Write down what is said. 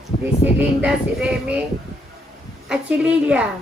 Si Linda, si Remy, at si Lilia.